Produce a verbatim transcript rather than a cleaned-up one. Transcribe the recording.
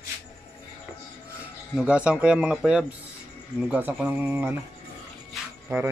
Hinugasan ko yan mga payabs. Hinugasan ko ng ano, para